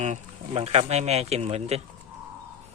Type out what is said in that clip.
บังคับให้แม่กินเหมือนดิ